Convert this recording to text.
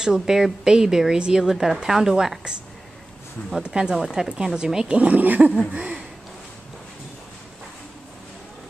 Bushel of bayberries yielded about a pound of wax. Well, it depends on what type of candles you're making. I mean.